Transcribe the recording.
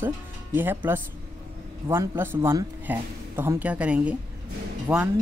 ये है +1 + 1 है, तो हम क्या करेंगे, 1।